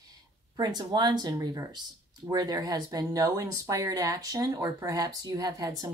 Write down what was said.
Prince of Wands in reverse, where there has been no inspired action, or perhaps you have had some